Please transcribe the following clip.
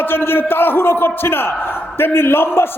জন্য তাড়াহুড়ো করছি না, তেমনি লম্বা।